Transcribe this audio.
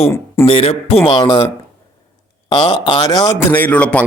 നിരപ്പുമാണ് ആ ആരാധനയിലുള്ള.